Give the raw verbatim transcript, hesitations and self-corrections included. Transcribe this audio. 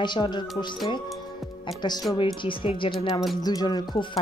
এসে অর্ডার করছে একটা strawberry cheese cake, যেটা নিয়ে আমাদের দুজনের খুব।